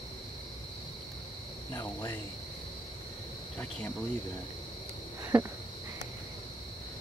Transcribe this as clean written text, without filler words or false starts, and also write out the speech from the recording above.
No way. I can't believe that.